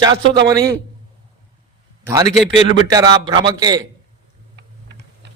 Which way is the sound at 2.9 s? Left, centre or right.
Centre.